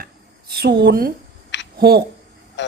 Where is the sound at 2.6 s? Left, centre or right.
Left.